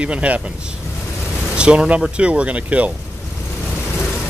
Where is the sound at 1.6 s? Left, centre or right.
Centre.